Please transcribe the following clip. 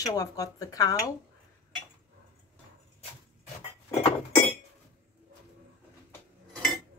So I've got the cow.